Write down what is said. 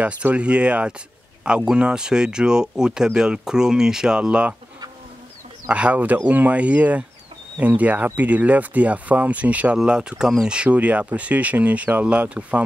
Are still here at Agona Swedru Otabil Chrome, inshallah. I have the Ummah here and they are happy they left their farms, inshallah, to come and show their appreciation, inshallah, to farm.